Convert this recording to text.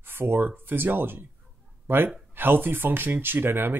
for physiology, right? Healthy functioning qi dynamic.